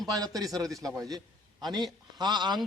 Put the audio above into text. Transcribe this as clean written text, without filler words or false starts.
पाहिला तरी सरळ दिसला पाहिजे. आणि हा अंग.